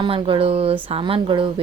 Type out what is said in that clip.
ಸಾಮಾನುಗಳು.